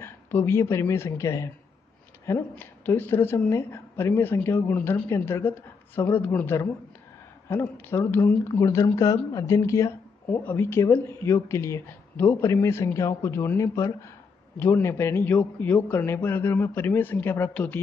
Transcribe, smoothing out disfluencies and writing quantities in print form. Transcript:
तो भी ये परिमेय संख्या है, है ना। तो इस तरह से हमने परिमेय संख्या के गुणधर्म के अंतर्गत संवृत गुणधर्म, है ना, संवृत गुणधर्म का अध्ययन किया। वो अभी केवल योग के लिए दो परिमेय संख्याओं को जोड़ने पर यानी योग करने पर अगर हमें परिमेय संख्या प्राप्त होती है।